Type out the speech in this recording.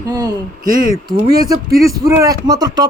কি তুমি হচ্ছে পিরিজপুরের একমাত্র টপ।